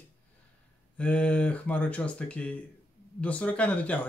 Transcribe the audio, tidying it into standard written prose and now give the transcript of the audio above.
Хмарочос такий. До 40 не дотягує.